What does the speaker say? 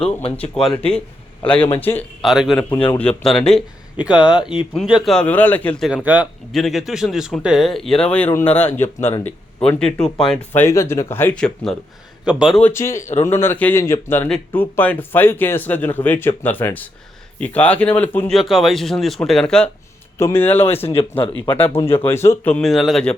మంచి క్వాలిటీ, అలాగే మంచి ఆరోగ్యమైన పుంజు అని కూడా చెప్తున్నారండి. ఇక ఈ పుంజ యొక్క వివరాలకు వెళ్తే కనుక దీనికి ఎత్తు విషయం తీసుకుంటే 22.5 అని చెప్తున్నారండి. 22.5గా దీని యొక్క హైట్ చెప్తున్నారు. ఇక బరువు వచ్చి 2.5 కేజీ అని చెప్తున్నారండి. 2.5 కేజెస్గా దీని యొక్క వెయిట్ చెప్తున్నారు ఫ్రెండ్స్. ఈ కాకినెమలి పుంజు యొక్క వయసు విషయం తీసుకుంటే కనుక 9 నెలల వయసు అని చెప్తున్నారు. ఈ పటా పుంజు యొక్క వయసు 9 నెలలుగా.